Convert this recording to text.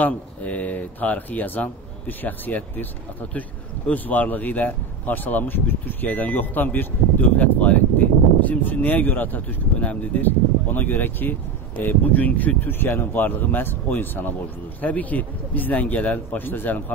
Tarixi yazan bir şəxsiyyətdir. Atatürk öz varlığı ilə parçalanmış bir Türkiyədən yoxdan bir dövlət var etdi. Bizim üçün nəyə görə Atatürk önəmlidir? Ona görə ki, bugünkü Türkiyənin varlığı məhz o insana borcludur. Təbii ki, bizlə gələn başda Zəlimxan.